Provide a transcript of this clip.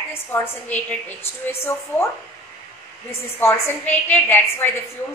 This concentrated H2SO4. This is concentrated, that's why the fume